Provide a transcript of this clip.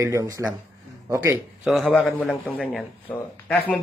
Relihiyong Islam. Okay, so hawakan mo lang itong ganyan. So, taas mo.